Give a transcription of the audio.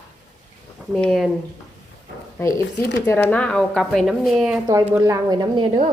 แม่น ให้เอฟซีพิจารณาเอากลับไปนำแน่ ต่อยบนล่างไว้นำแน่เด้อ